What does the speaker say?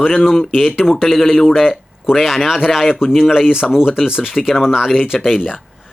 അവരൊന്നും ഏറ്റുമുട്ടലുകളിലൂടെ കുറേ അനാഥരായ കുഞ്ഞുങ്ങളെ ഈ സമൂഹത്തിൽ സൃഷ്ടിക്കണമെന്ന് ആഗ്രഹിച്ചിട്ടേ ഇല്ല.